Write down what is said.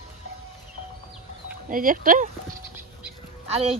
এই যে একটা, আর এই।